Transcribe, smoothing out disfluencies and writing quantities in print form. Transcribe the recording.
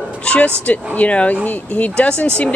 Just, you know, he doesn't seem to